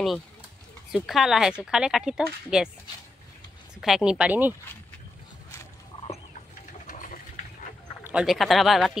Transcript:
नहीं सुखा ला है, सुखा ले काठी तो बेस सुखा एक नहीं पड़ी नहीं। और देखा तरह राती।